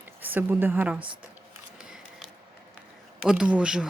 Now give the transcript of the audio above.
Все буде гаразд. Одвожу.